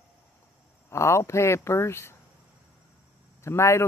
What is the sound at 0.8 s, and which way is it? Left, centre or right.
Speech, left.